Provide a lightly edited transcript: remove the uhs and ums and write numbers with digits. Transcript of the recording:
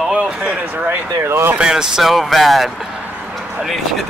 The oil pan is right there. The oil pan is so bad. I need to get